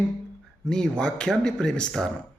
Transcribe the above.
నీ వాక్యాన్ని ప్రేమిస్తాను.